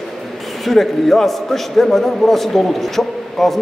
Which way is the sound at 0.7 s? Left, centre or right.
Centre.